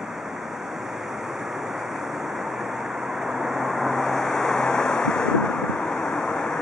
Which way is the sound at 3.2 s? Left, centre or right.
Centre.